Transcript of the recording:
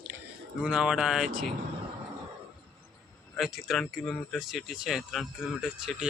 લુણાવાડા આવ્યા છીએ. અહીંથી 3 કિલોમીટર સિટી છે, 3 કિલોમીટર સિટી.